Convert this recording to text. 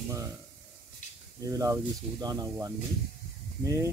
මේ වෙලාවේදී සූදානම් වන්නේ මේ.